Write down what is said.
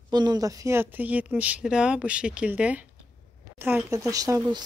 Bunun da fiyatı 70 lira bu şekilde. Evet arkadaşlar, bu